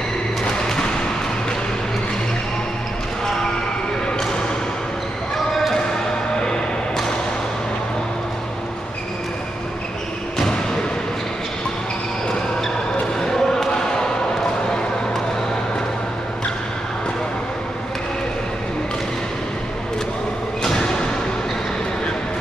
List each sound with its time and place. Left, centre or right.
5.5 s basketball bounce: centre
13.2 s basketball bounce: centre
20.6 s thump: centre